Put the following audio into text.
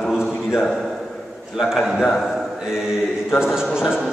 Productividad, la calidad y todas estas cosas.